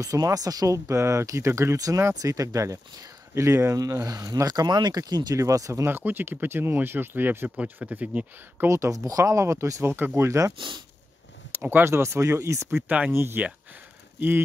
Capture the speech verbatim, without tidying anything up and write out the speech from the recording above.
С ума сошел, какие-то галлюцинации и так далее. Или наркоманы какие-нибудь, или вас в наркотики потянуло еще, что я все против этой фигни. Кого-то в бухалово, то есть в алкоголь, да. У каждого свое испытание. И